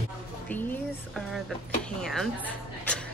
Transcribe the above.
These are the pants.